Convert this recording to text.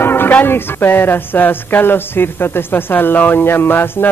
Καλησπέρα σας, καλώς ήρθατε στα σαλόνια μας να